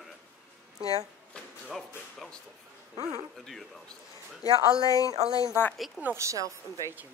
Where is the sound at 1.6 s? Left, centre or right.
Centre.